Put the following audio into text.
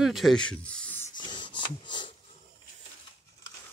Meditation.